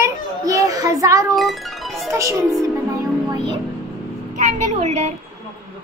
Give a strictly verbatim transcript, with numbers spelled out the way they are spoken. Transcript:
ये हजारों पिस्ता शेल से बनाया हुआ ये कैंडल होल्डर।